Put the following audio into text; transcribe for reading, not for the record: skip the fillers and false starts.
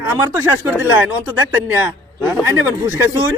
আমার তো শেষ করে দিলেন, অন্ত দেখতেন না। আইনে বেন ঘুষ খাইছুন।